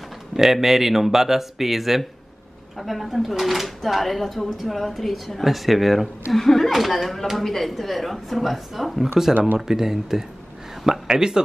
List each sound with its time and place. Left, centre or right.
0.3 s speech: centre
6.3 s speech: centre
6.7 s speech: centre; by 11.4 s right